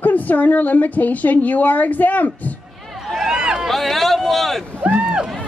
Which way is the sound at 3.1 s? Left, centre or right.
Centre.